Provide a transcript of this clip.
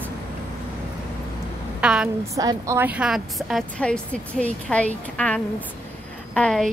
And I had a toasted tea cake and a